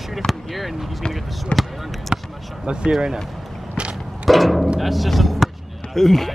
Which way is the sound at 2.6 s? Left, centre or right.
Right.